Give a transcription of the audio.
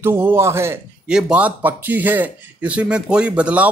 हुआ है, ये बात पक्की है, इसी में कोई बदलाव।